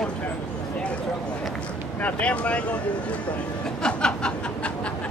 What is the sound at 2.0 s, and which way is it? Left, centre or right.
Speech, left.